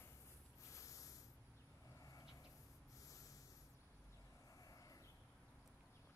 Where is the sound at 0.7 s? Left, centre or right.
Left.